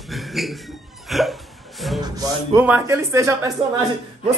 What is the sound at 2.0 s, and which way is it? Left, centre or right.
Speech, centre.